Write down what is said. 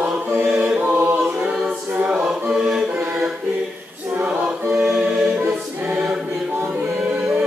Святый Боже, Святый Крепкий, Святый Бессмертный, помилуй.